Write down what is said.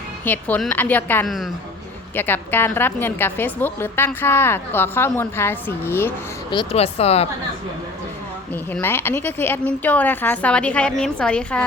เหตุผลอันเดียวกัน เกี่ยวกับการรับเงินกับ Facebook หรือตั้งค่ากรอกข้อมูลภาษี หรือตรวจสอบ นี่เห็นไหม อันนี้ก็คือแอดมินโจนะคะ สวัสดีค่ะแอดมิน สวัสดีค่ะ